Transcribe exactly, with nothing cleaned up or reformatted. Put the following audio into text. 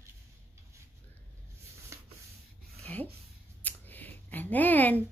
Okay. And then